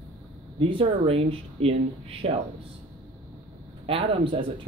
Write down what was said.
These are arranged in shells. Atoms, as it